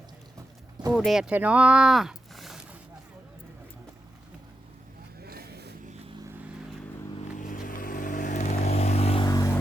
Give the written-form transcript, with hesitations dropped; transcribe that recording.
โอ้แดดแท้เนาะ